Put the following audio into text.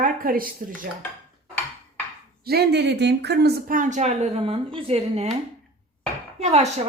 Karıştıracağım. Rendelediğim kırmızı pancarlarımın üzerine yavaş yavaş.